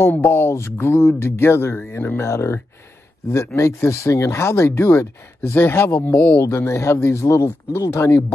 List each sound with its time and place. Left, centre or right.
0.0 s speech: left
6.4 s speech: left